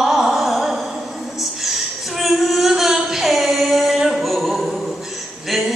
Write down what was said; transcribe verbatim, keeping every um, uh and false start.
Through the perilous.